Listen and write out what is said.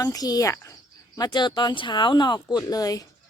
างทีอ่ะ มาเจอตอนเช้าหน่อกุดเลย